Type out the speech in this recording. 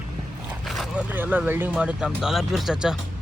ನೋಡ್ರಿ, ಎಲ್ಲ ವೆಲ್ಡಿಂಗ್ ಮಾಡಿ ನಮ್ಮ ದಾದಾಪೀರ್ ಚಚ.